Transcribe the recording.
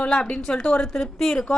அப்படின்னு சொல்லிட்டு ஒரு திருப்தி இருக்கும்.